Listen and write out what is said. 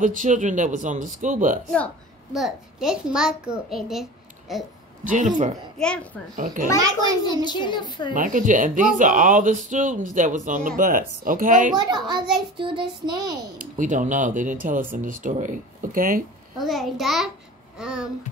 The children that was on the school bus. No, look, this Michael and this Jennifer. Jennifer. Okay. Michael and Jennifer. Michael, and these are all the students that was on the bus, okay? But what are all the students' names? We don't know. They didn't tell us in the story, okay? Okay, that.